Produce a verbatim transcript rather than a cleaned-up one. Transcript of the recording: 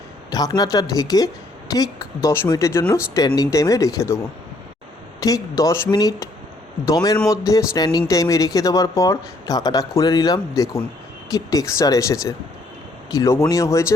ঢাকনাটা ঢেকে ঠিক দশ মিনিটের জন্য স্ট্যান্ডিং টাইমে রেখে দেবো। ঠিক দশ মিনিট দমের মধ্যে স্ট্যান্ডিং টাইমে রেখে দেওয়ার পর ঢাকাটা খুলে নিলাম। দেখুন কি টেক্সচার এসেছে, কি লোভনীয় হয়েছে।